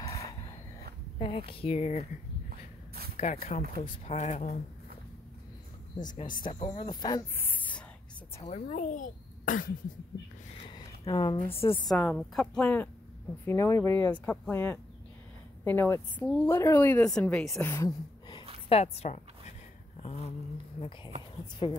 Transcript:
Back here, got a compost pile. I'm just gonna step over the fence, because that's how I roll. This is some cup plant. If you know anybody who has cup plant, they know it's literally this invasive. It's that strong. Okay, let's figure